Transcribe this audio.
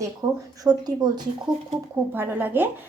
দেখো, সত্যি বলছি, খুব খুব খুব ভালো লাগে।